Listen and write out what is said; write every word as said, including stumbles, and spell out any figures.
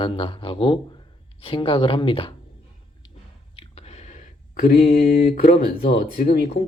않았나라고 생각을 합니다. 그리, 그러면서 지금 이 콩.